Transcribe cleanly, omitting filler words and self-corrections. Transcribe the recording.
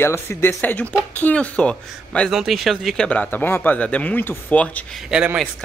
Ela se decede um pouquinho só, mas não tem chance de quebrar, tá bom, rapaziada? É muito forte, ela é mais